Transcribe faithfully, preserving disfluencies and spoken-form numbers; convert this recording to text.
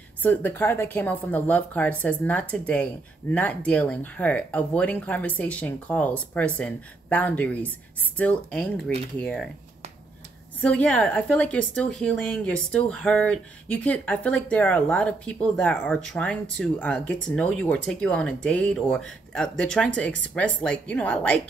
So the card that came out from the love card says, not today, not dealing, hurt, avoiding conversation, calls, person, boundaries, still angry here. So yeah, I feel like you're still healing. You're still hurt. You could, I feel like there are a lot of people that are trying to uh, get to know you or take you on a date, or uh, they're trying to express like, you know, I like